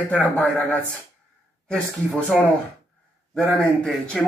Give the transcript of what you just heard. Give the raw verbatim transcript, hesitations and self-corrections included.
Terabyte, ragazzi, che schifo, sono veramente, c'è.